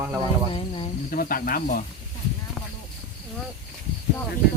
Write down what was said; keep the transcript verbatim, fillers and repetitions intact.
ระวังระวัง ไหนไหน มันจะมาตักน้ำบ่